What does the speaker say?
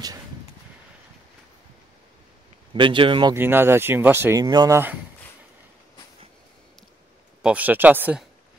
Będziemy mogli nadać im wasze imiona po wsze czasy.